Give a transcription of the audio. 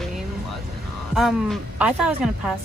Wasn't awesome. I thought I was gonna pass.